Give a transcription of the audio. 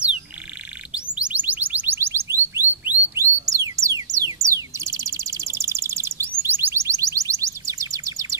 (no speech)